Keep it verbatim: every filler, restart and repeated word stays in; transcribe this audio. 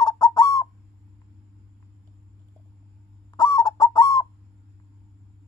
(no speech)